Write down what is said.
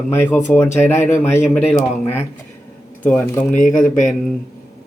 ไมโครโฟนใช้ได้ด้วยไหมยังไม่ได้ลองนะ ส่วนตรงนี้ก็จะเป็น